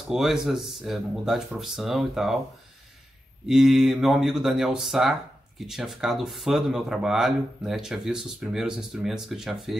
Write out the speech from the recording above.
Coisas, mudar de profissão e tal. E meu amigo Daniel Sá, que tinha ficado fã do meu trabalho, né, tinha visto os primeiros instrumentos que eu tinha feito.